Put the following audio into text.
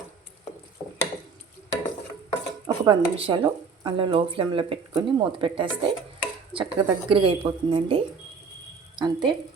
ఒక 10 నిమిషాలు అలా లో ఫ్లేమ్లో పెట్టుకుని మూత పెట్టేస్తే చక్కగా దగ్గరగా అయిపోతుందండి. అంతే.